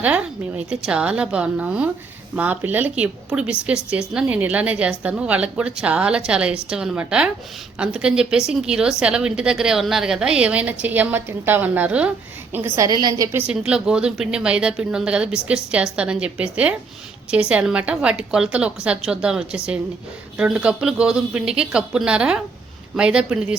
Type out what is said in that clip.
మేమైతే చాలా బాగున్నాము. మా పిల్లలకి ఎప్పుడు బిస్కెట్స్ చేసినా నేను ఇలానే చేస్తాను. వాళ్ళకి కూడా చాలా చాలా ఇష్టం అనమాట. అందుకని చెప్పేసి ఇంక ఈరోజు సెలవు, ఇంటి దగ్గరే ఉన్నారు కదా, ఏమైనా చెయ్యమ్మా తింటామన్నారు. ఇంకా సరేలే అని చెప్పేసి ఇంట్లో గోధుమ పిండి మైదా పిండి ఉంది కదా, బిస్కెట్స్ చేస్తానని చెప్పేసి చేశాను అనమాట. వాటి కొలతలు ఒకసారి చూద్దాం, వచ్చేసేయండి. 2 కప్పులు గోధుమ పిండికి కప్పున్నర మైదా పిండి.